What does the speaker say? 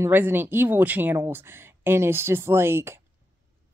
Resident Evil channels, and it's just like,